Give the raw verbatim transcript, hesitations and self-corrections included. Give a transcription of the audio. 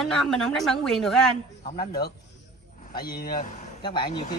Mình không đánh bản quyền được á anh? Không đánh được. Tại vì các bạn nhiều khi.